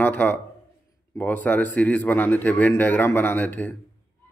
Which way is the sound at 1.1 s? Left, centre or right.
Left.